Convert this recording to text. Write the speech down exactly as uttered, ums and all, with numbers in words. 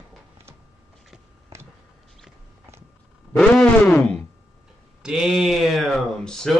Boom! Damn. So.